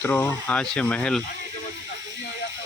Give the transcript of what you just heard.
મિત્રો, આ છે મહેલ.